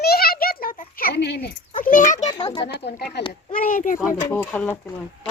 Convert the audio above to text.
मी हात घेतला होता. नाही नाही. मी हात घेतला होता. तुमच्या नातवाने काय खाल्लं? मला हे घेतलं. कांदा हो खाल्ला असेल.